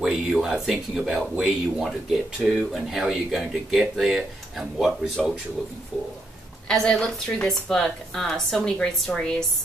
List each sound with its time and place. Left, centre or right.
0.0 s speech: centre
6.7 s a woman's voice: centre